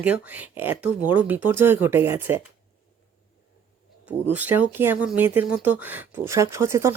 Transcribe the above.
আগেও এত বড় বিপর্যয় ঘটে গেছে। পুরুষরাও কি এমন মেয়েদের মতো পোশাক সচেতন?